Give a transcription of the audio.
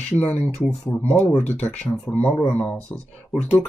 Machine learning tool for malware detection, for malware analysis. We'll talk